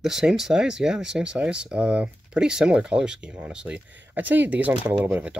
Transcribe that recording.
The same size, yeah, the same size. Pretty similar color scheme, honestly. I'd say these ones have a little bit of a